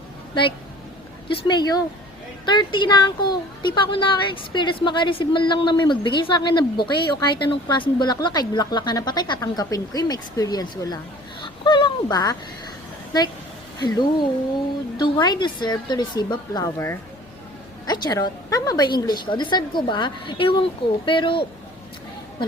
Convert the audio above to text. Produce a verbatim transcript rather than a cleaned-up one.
Like, Diyos mio, thirty na ako. Di pa ako nakaka-experience makareceive man lang na may magbigay sa akin ng bouquet o kahit anong klaseng bulaklak, kahit bulaklak ka na patay, tatanggapin ko yung ma-experience ko lang. Ako lang ba? Like, hello, do I deserve to receive a flower? Ay, charot. Tama ba yung English ko? Deserve ko ba? Ewan ko, pero